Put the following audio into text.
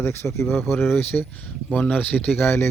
দেখছো কিভাবে পড়ে রয়েছে, বন্যার স্মৃতি গায়ে লেগে।